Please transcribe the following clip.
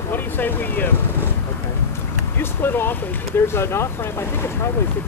What do you say we, you split off, there's an off-ramp, I think it's Highway